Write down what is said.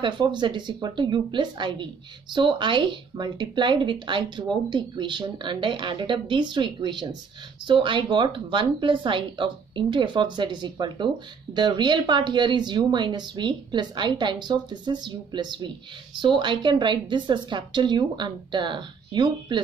F of z is equal to u plus iv. So I multiplied with I throughout the equation and I added up these two equations. So I got 1 plus I of into f of z is equal to, the real part here is u minus v plus I times of this is u plus v. So I can write this as capital U and u plus